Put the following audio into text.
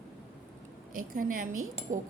এখানে আমি কোকো।